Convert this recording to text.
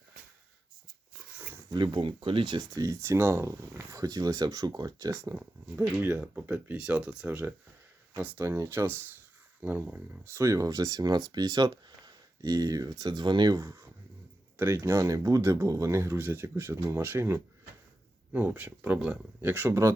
В будь-якому кількості і ціна, хотілося б шукати, чесно. Беру я по 5,50, це вже останній час нормально. Соєва вже 17,50, і це дзвонив, 3 дня не буде, бо вони грузять якусь одну машину. Ну, в общем, проблеми. Якщо брати.